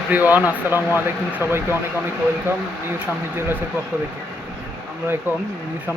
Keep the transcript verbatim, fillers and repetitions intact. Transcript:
Everyone, আসসালামু আলাইকুম। সবাইকে অনেক অনেক welcome new সামনে জুয়েলার্সের পক্ষ থেকে। আমরা এখন নিউ।